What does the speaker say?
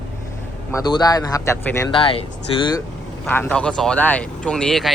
มาดูได้นะครับ จัดไฟแนนซ์ได้ซื้อผ่านธกสได้ ช่วงนี้ใคร